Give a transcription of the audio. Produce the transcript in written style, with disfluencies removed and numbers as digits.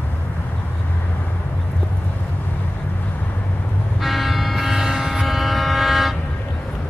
(no speech)